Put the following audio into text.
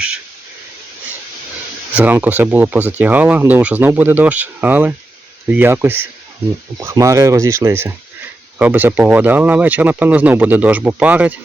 Зранку все було позатягало, думав, що знов буде дощ, але якось хмари розійшлися. Робиться погода, але на вечір, напевно, знов буде дощ, бо парить.